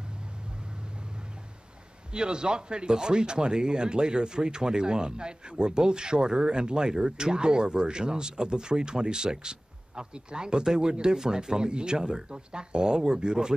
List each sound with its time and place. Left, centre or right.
2.1 s speech: right